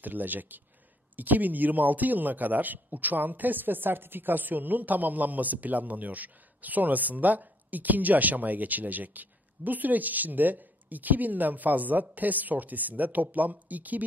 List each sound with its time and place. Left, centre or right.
0.0 s speech: right